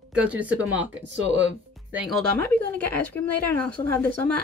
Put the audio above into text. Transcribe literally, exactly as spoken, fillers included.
go to the supermarket sort of thing. Although I might be going to get ice cream later and I'll still have this on my